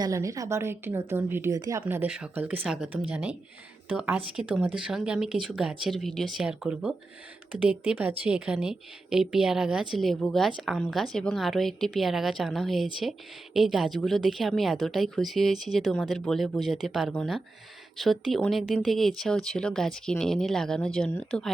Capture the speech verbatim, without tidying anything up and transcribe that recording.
চ্যানেলের আবারও একটি নতুন ভিডিওতে আপনাদের সকলকে স্বাগতম জানাই। তো আজকে তোমাদের সঙ্গে আমি কিছু গাছের ভিডিও শেয়ার করব। তো দেখতেই পাচ্ছ এখানে এই পেয়ারা গাছ, লেবু গাছ, আম গাছ এবং আরও একটি পেয়ারা গাছ আনা হয়েছে। এই গাছগুলো দেখে আমি এতটাই খুশি হয়েছি যে তোমাদের বলে বোঝাতে পারবো না। সত্যি অনেক দিন থেকে ইচ্ছা হচ্ছিলো গাছ কিনে এনে লাগানোর জন্য। তো।